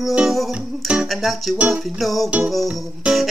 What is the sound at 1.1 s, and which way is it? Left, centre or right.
Music, centre.